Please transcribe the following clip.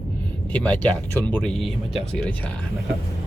ที่มาจากชลบุรีมาจากศรีราชานะครับ